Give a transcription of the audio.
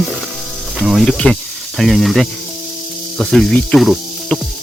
이렇게 달려 있는데 이것을 위쪽으로 똑.